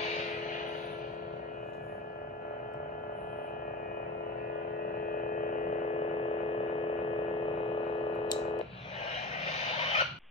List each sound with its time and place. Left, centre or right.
5.0 s hum: left
9.4 s vehicle: left